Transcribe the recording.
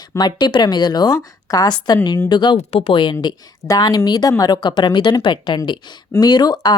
మట్టి ప్రమిదలో కాస్త నిండుగా ఉప్పు పోయండి. దాని మీద మరొక ప్రమిదను పెట్టండి. మీరు ఆ